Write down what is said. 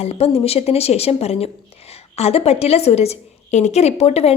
അല്പം നിമിഷത്തിന് ശേഷം പറഞ്ഞു, അത് പറ്റില്ല സൂരജ്, എനിക്ക് റിപ്പോർട്ട് വേണ്ട.